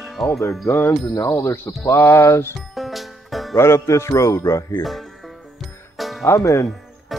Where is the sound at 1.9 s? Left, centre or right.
Left.